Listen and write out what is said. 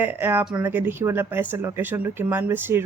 আপোনালোকে দেখিবলৈ পাইছে লোকেশ্যনটো কিমান বেছি।